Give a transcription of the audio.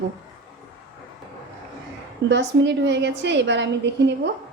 10 minute হয়ে গেছে, এবার আমি দেখে নেব।